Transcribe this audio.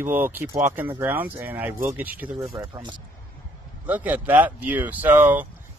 We will keep walking the grounds and I will get you to the river, I promise. Look at that view. So